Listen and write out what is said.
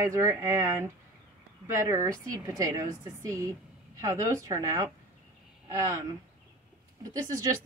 And better seed potatoes to see how those turn out. But this is just